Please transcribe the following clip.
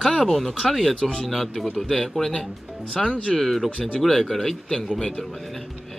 カーボンの軽いやつ欲しいなっていうことで、これね、36センチぐらいから1.5メートルまでね、